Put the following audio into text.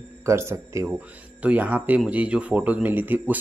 कर सकते हो। तो यहाँ पे मुझे जो फ़ोटोज़ मिली थी उस।